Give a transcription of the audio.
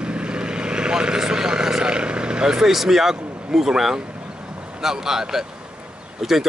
Want it this way or on that side? Face me, I'll move around. No, all right, bet. You think